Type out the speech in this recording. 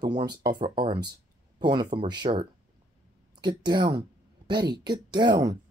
The warmth of her arms, pulling it from her shirt. Get down! Betty, get down!